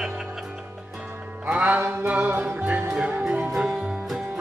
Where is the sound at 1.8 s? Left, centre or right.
Right.